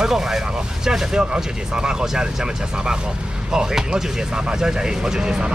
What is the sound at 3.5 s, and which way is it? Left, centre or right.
Speech, centre.